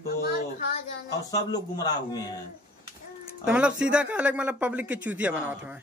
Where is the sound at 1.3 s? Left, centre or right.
Centre.